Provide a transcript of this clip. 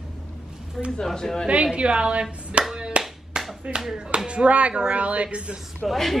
Please don't do it. Thank you, Alex. Do it. A figure. Drag her, Alex. Figure just spoke.